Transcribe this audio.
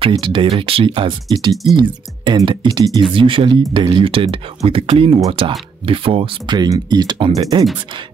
Sprayed directly as it is, and it is usually diluted with clean water before spraying it on the eggs.